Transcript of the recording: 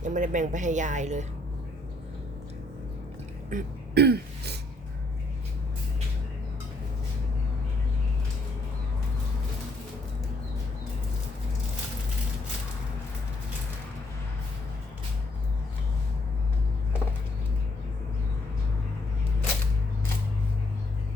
ยังไม่ได้แบ่งไปให้ยายเลย